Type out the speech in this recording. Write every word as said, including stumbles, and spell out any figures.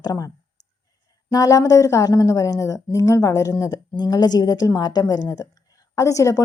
മാത്രമാണ്. നാലാമത്തെ ഒരു കാരണമെന്ന് പറയുന്നത് നിങ്ങൾ വളരുന്നത്, നിങ്ങളുടെ ജീവിതത്തിൽ മാറ്റം വരുന്നത്, അത് ചിലപ്പോൾ.